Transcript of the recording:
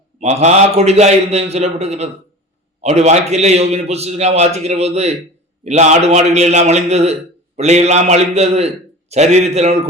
மகா கொடிதாக இருந்ததுன்னு சொல்லப்படுகிறது. அவருடைய வாழ்க்கையிலே யோபின் புஸ்தகம் வாசிக்கிற போது எல்லா ஆடு மாடுகள் எல்லாம் அழிந்தது, பிள்ளைகள்லாம் அழிந்தது, சரீரத்தில் அவனுக்கு.